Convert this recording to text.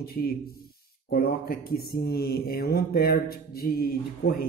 gente coloca aqui assim, 1 ampere de corrente.